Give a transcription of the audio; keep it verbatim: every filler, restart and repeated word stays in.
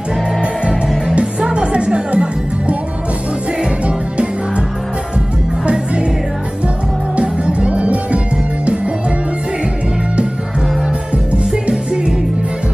Só vocês cantando. Como se fazer amor, como se sentir.